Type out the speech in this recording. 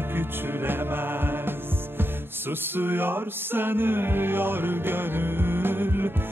Küçülemez. Susuyor sanıyor gönül.